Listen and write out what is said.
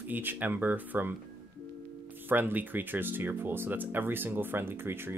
Each ember from friendly creatures to your pool. So that's every single friendly creature you